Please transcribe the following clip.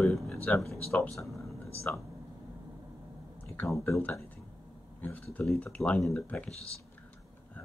Everything stops and it's done. You can't build anything. You have to delete that line in the packages.